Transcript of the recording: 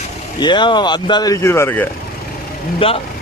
ஏன் அந்த நிற்கிது பாருங்க. இந்த.